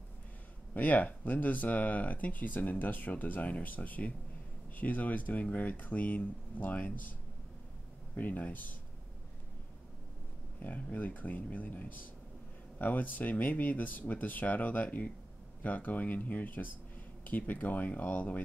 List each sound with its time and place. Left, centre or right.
0.7 s speech: left
8.2 s speech: left
10.6 s speech: left